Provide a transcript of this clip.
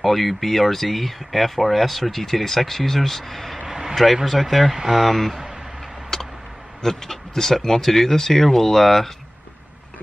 All you BRZ, FRS or GTA 6 users, drivers out there, that want to do this here will.